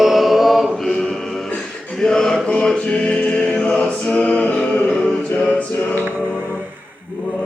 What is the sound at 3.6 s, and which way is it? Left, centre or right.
Music, left.